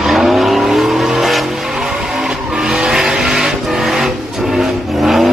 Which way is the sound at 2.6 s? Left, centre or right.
Centre.